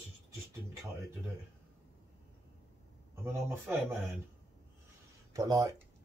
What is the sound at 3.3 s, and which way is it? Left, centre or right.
Speech, centre.